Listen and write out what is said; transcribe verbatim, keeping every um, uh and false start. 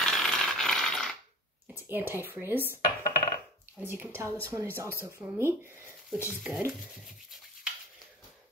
It's anti-frizz. As you can tell, this one is also foamy, which is good.